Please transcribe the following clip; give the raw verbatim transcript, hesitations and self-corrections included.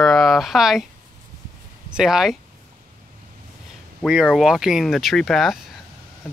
Uh, hi. Say hi. We are walking the tree path.